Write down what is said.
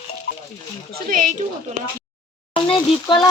শুধু এইটুকু তো না। দীপকলা।